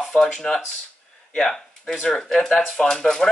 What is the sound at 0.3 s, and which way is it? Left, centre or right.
Speech, centre.